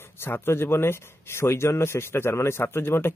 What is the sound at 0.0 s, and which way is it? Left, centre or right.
Speech, left.